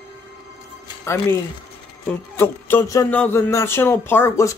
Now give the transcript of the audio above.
I mean, don't you know the national park was